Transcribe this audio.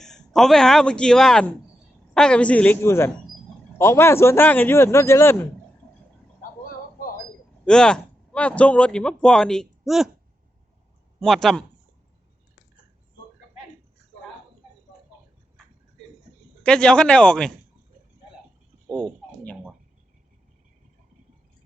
เขาไปหาเมื่อกี้ว่าอัน ถ้ากันไปซื้อเหล็กอยู่สัน ออกมาสวนทางกันอยู่นนท์เจริญ เออ มาส่งรถนี่มาพอกันอีกเออ หมดซ้ำ แกจะเอาขั้นใดออกนี่ โอ้ยังวะ